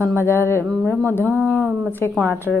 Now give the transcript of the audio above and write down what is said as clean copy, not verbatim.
ବାଜାରରେ ମଧ୍ୟ ସେ କଣାଟରେ।